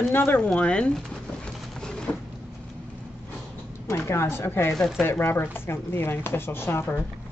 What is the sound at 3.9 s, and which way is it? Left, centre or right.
Speech, left.